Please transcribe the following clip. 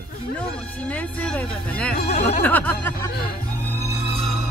昨日も指名すればよかったね。